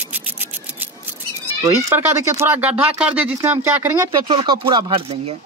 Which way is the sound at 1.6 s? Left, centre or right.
Centre.